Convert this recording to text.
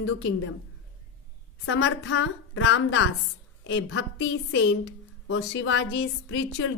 Hindu kingdom. Samartha Ramdas, a Bhakti saint, was Shivaji's spiritual